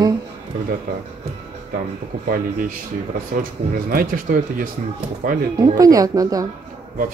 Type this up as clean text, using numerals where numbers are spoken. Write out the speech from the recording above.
Когда-то там покупали вещи в рассрочку, уже знаете, что это. Если не покупали, то Ну, понятно, да.